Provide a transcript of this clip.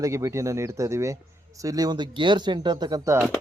ಭೇಟಿಯನ್ನು ನೀಡ್ತಾ ಇದ್ದೀವಿ. ಸೊ ಇಲ್ಲಿ ಒಂದು ಗೇರ್ ಸೆಂಟರ್ ಅಂತಕ್ಕಂಥ.